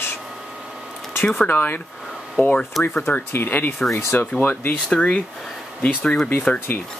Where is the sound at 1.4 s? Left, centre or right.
Left.